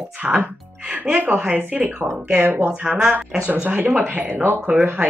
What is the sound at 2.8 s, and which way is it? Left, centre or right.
Speech, centre.